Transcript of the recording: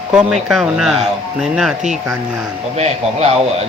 ก็ไม่ก้าวหน้าในหน้าที่การงาน พ่อแม่ของเราเหรอ